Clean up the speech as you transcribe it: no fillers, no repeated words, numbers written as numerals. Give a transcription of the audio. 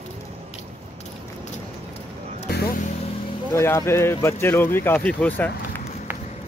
तो यहाँ पे बच्चे लोग भी काफ़ी खुश हैं।